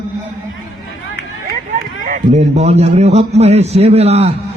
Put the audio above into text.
เล่นบอลอย่างเร็วครับ ไม่ให้เสียเวลา